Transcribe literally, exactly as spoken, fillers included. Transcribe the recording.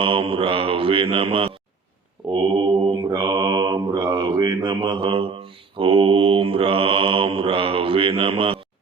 Rahway नमः। ॐ Ram Rahway नमः। ॐ Ram Rahway नमः।